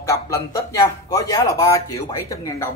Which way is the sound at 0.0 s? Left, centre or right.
Centre.